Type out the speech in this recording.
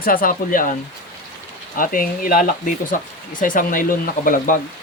Sasapol yan, ating ilalak dito sa isa-isang nylon na kabalagbag.